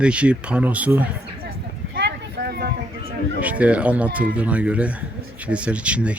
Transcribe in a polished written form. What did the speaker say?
Panosu işte anlatıldığına göre kilisenin içindeki.